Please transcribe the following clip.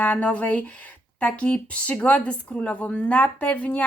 Nowej takiej przygody z królową, na pewniaka.